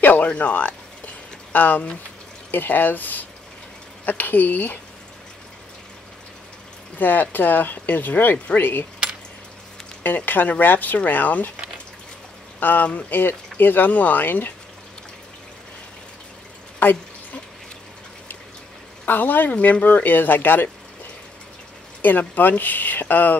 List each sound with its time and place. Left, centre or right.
0.2 s speech: left
2.5 s speech: left
7.0 s speech: left
10.0 s speech: left
12.5 s speech: left
19.0 s speech: left
22.3 s speech: left